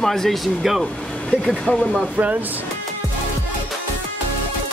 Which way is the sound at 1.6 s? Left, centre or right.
Centre.